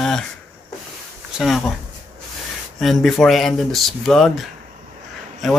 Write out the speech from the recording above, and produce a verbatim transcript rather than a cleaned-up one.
Uh, saan ako? And before I end in this vlog, I want